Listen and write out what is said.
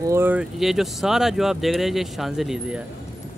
और ये जो सारा जो आप देख रहे हैं ये शांज़ेलीज़े है।